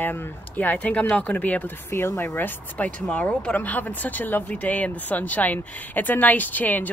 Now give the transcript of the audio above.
Yeah, I think I'm not going to be able to feel my wrists by tomorrow, but I'm having such a lovely day in the sunshine. It's a nice change.